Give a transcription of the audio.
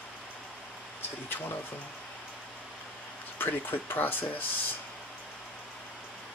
To each one of them. It's a pretty quick process.